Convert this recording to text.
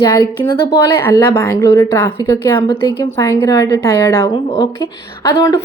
വിചാരിക്കുന്നത് പോലെ അല്ല ബാംഗ്ലൂർ. ട്രാഫിക്കൊക്കെ ആകുമ്പോഴത്തേക്കും ഭയങ്കരമായിട്ട് ടയേർഡാകും. ഓക്കെ, അതുകൊണ്ട്.